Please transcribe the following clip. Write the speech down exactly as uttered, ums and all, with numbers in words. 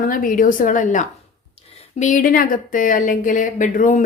വീഡിയോസുകളെല്ലാം വീടിനകത്ത് അല്ലെങ്കിൽ ബെഡ്റൂമിൽ.